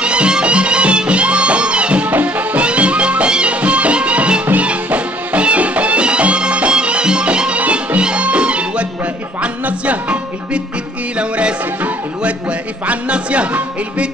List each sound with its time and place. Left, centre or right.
0.0 s music: right
7.6 s music: right